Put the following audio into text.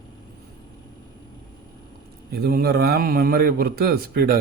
இது உங்கள் ரேம் மெமரியை பொறுத்து ஸ்பீடாக.